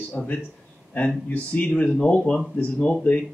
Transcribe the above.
Of it, and you see there is an old one. This is an old date.